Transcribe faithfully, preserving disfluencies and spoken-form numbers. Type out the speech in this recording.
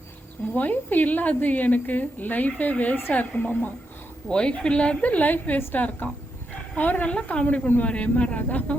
Wife இல்லாத எனக்கு லைஃபே வேஸ்ட்டாக இருக்குமாம்மா, ஒய்ஃப் இல்லாத லைஃப் வேஸ்ட்டாக இருக்கான். அவர் நல்லா காமெடி பண்ணுவார் எம்ஆர் ராதா.